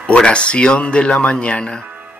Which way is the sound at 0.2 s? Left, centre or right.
Left.